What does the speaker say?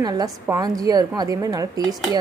நல்லா ஸ்பாஞ்சியாக இருக்கும், அதே மாதிரி நல்லா டேஸ்டியாக.